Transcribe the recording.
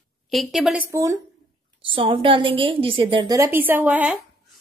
1 table spoon सौंफ डाल देंगे जिसे दरदरा पीसा हुआ है।